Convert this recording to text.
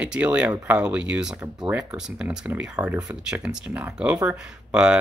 Ideally, I would probably use like a brick or something that's going to be harder for the chickens to knock over, but